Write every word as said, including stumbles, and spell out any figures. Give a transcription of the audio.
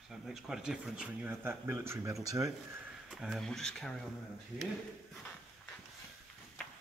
So it makes quite a difference when you add that military medal to it. And we'll just carry on around here.